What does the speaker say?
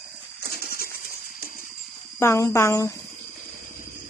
บังบัง